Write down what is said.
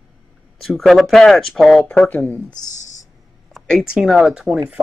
Two-color patch, Paul Perkins. 18 out of 25.